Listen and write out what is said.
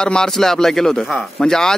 मार्चला अप्लाय केलं होतं. हा. म्हणजे आज.